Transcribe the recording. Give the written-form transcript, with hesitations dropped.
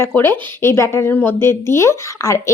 করে এই ব্যাটারের মধ্যে দিয়ে আর।